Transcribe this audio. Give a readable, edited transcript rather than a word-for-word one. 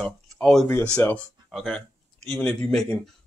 Always be yourself, okay? Even if you're making